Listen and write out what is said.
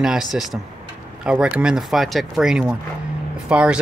Nice system. I recommend the FiTech for anyone. It fires